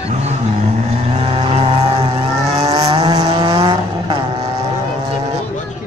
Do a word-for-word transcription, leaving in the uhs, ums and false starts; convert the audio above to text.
(no speech)